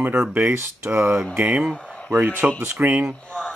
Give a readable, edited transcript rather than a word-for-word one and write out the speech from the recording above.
Based game where you tilt the screen.